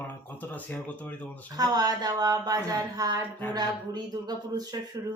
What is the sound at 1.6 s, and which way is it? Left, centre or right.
Speech, right.